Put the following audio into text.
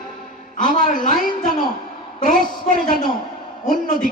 আমার লাইন যেন ক্রস করে যেন অন্যদিকে।